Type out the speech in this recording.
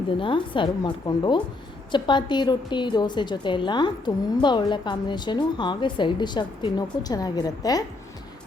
ಇದನ್ನು ಸರ್ವ್ ಮಾಡಿಕೊಂಡು ಚಪಾತಿ, ರೊಟ್ಟಿ, ದೋಸೆ ಜೊತೆ ಎಲ್ಲ ತುಂಬ ಒಳ್ಳೆ ಕಾಂಬಿನೇಷನು. ಹಾಗೆ ಸೈಡ್ ಡಿಶ್ ಆಗಿ ತಿನ್ನೋಕ್ಕೂ ಚೆನ್ನಾಗಿರುತ್ತೆ.